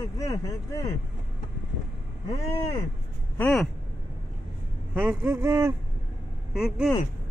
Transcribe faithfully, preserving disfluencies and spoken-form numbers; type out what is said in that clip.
Hmm. Hmm. Hmm.